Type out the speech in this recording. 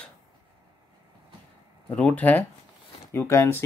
Root है, you can see.